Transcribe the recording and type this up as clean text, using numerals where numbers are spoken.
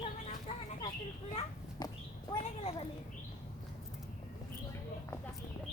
পড়ে গেলে বলি।